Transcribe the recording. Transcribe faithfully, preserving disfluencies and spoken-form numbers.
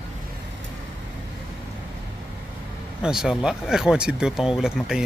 ما شاء الله الاخوان تيديو طوموبيلات نقية.